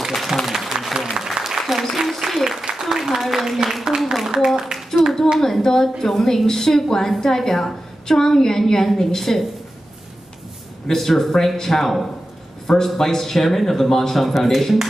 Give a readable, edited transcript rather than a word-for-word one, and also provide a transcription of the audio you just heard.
Of China in Toronto. 首先是中华人民共和国驻多伦多总领事馆代表庄媛媛领事。 Mr. Frank Chow, First Vice Chairman of the Mon Sheong Foundation.